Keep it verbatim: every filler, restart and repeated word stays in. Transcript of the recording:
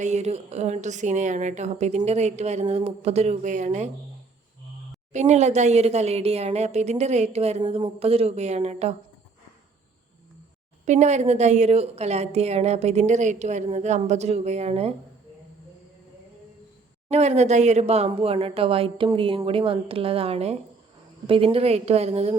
ഈ ഒരു ഡ്രസ്സീനയാണ് കേട്ടോ. അപ്പോൾ ഇതിന്റെ റേറ്റ് വരുന്നത് മുപ്പത് രൂപയാണ്. പിന്നുള്ളത് ഈ ഒരു കലേഡിയാണ്. അപ്പോൾ ഇതിന്റെ റേറ്റ് വരുന്നത് മുപ്പത് രൂപയാണ് കേട്ടോ. പിന്നെ വരുന്നത് ഈ ഒരു കലാത്തിയാണ്. അപ്പോൾ ഇതിന്റെ റേറ്റ് വരുന്നത് അമ്പത് രൂപയാണ്. പിന്നെ വരുന്നത് ഈ ഒരു ബാമ്പു ആണ് കേട്ടോ. വൈറ്റും ഗ്രീനും കൂടി വന്നിട്ടുള്ളതാണ്. അപ്പോൾ ഇതിന്റെ റേറ്റ് വരുന്നത്.